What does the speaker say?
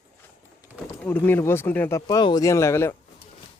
ఉడికి నీళ్ళు పోసుకుంటే తప్ప ఉదయం లేగలేం.